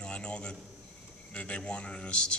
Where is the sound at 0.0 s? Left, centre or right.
Left.